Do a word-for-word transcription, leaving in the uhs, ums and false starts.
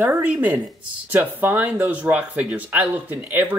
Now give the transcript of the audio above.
thirty minutes to find those Rock figures. I looked in every